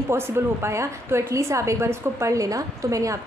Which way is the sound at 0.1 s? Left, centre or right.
Right.